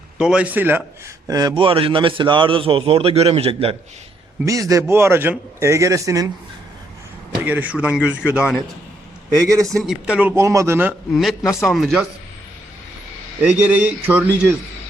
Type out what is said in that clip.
Dolayısıyla bu aracın da mesela arızası olsa orada göremeyecekler. Biz de bu aracın EGR'sinin, EGR şuradan gözüküyor daha net. EGR'sinin iptal olup olmadığını net nasıl anlayacağız? EGR'yi körleyeceğiz.